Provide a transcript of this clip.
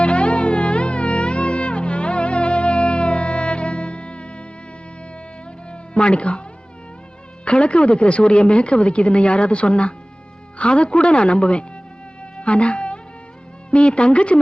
மாணிக்கம், கிழக்கு உதிக்கிற சூரியன் மேற்க உதிக்குதுன்னு யாராவது சொன்னா அத கூட நான் நம்புவேன். ஆனா நீ தங்கச்சி.